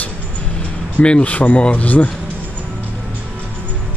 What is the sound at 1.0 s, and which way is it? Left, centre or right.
Speech, left.